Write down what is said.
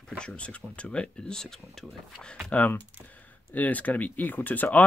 Pretty sure it's 6.28. It is 6.28. It's going to be equal to, so